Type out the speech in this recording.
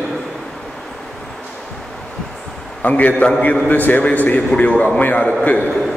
அங்கே தங்கியிருந்து சேவை செய்யக்கூடிய ஒரு அம்மையாருக்கு.